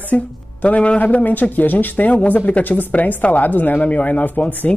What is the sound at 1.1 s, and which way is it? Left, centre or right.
Speech, left.